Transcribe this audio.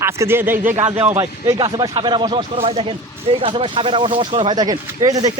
আজকে যে গাছ দেওয়া ভাই, এই গাছে ভাই সাপেরা বসবাস করে ভাই দেখেন, এই গাছে ভাই সাপেরা বসবাস করে ভাই দেখেন, এই যে দেখতে।